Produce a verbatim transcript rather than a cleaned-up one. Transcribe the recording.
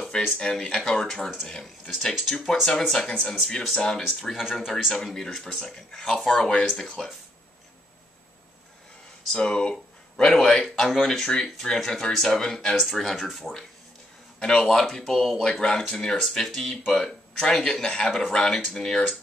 Face and the echo returns to him. This takes two point seven seconds and the speed of sound is three hundred thirty-seven meters per second. How far away is the cliff? So right away, I'm going to treat three hundred thirty-seven as three hundred forty. I know a lot of people like rounding to the nearest fifty, but try and get in the habit of rounding to the nearest